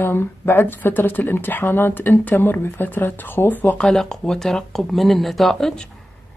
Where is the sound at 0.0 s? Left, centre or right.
Left.